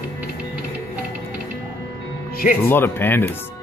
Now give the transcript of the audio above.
Shit. It's a lot of pandas.